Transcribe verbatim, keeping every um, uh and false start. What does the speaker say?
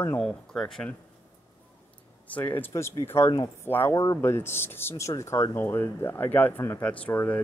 Cardinal correction. So it's supposed to be cardinal flower, but it's some sort of cardinal. I got it from a pet store. That.